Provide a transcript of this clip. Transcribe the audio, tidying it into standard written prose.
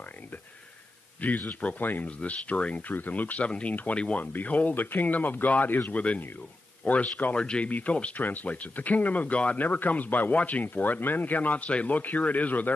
Jesus proclaims this stirring truth in Luke 17:21. Behold, the kingdom of God is within you. Or as scholar J.B. Phillips translates it, the kingdom of God never comes by watching for it. Men cannot say, look, here it is, or there.